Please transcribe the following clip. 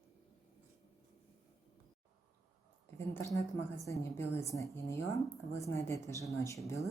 В інтернет-магазині Білизна In.ua ви знайдете жіночу білизну.